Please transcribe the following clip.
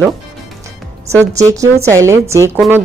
so যে কেউ চাইলে যে কোনো